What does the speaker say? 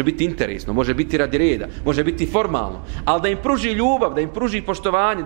Biti interesno, može biti radi reda, može biti formalno, ali da im pruži ljubav, da im pruži poštovanje.